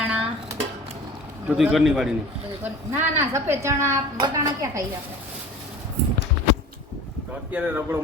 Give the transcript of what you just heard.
બધું ઘરની વાડીની. બધું ના ના, સફેદ ચણા, વટાણા ક્યાં ખાઈએ આપણે? તો અત્યારે રગડો.